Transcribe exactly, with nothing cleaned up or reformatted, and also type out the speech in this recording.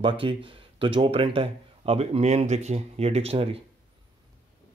बाकी तो जो प्रिंट है। अब मेन देखिए ये डिक्शनरी।